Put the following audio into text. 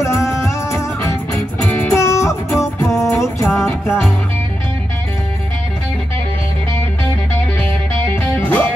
Dans mon beau.